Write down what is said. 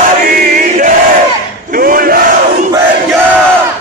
Είναι του λαού παιδιά.